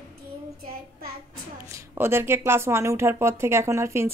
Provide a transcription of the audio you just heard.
3, 4, 5, 6। ওদেরকে ক্লাস 1-এ ওঠার পর থেকে এখন আর।